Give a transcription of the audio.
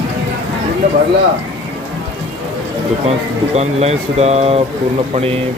पूर्ण भरला. दुकान लाईनसुद्धा पूर्णपणे.